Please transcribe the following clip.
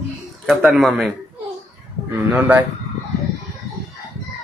Katan mami. Non dai.